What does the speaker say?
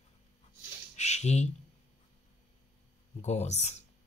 She goes.